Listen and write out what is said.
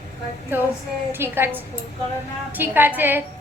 তো ঠিক আছে, ঠিক আছে।